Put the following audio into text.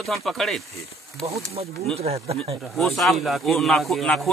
तो हम पकड़े थे। बहुत मजबूत रहता है। वो सांप वो नाखून।